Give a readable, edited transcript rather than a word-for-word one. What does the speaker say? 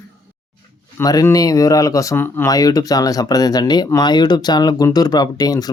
మరిన్ని వివరాల కోసం మా యూట్యూబ్ ఛానల్ని సంప్రదించండి. మా YouTube channel Guntur property.